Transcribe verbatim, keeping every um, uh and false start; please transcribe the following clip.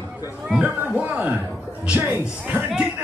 Number one, Jace Cardenas.